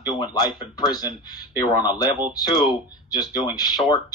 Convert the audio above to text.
Doing life in prison. They were on a level 2, just doing short.